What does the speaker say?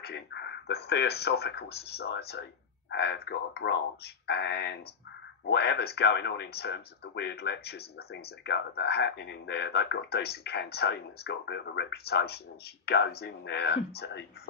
The Theosophical Society have got a branch, and whatever's going on in terms of the weird lectures and the things that are happening in there, they've got a decent canteen that's got a bit of a reputation, and she goes in there to eat.